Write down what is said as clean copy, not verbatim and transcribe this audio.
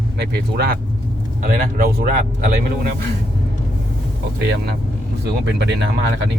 ในเพจสุราษฎร์อะไรนะเราสุราษฎร์อะไรไม่รู้นะ เขาเตรียมนะรู้สึกว่าเป็นประเด็นดราม่าแล้วครับนี่